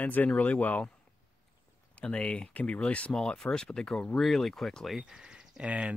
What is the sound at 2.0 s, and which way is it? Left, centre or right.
Speech, centre.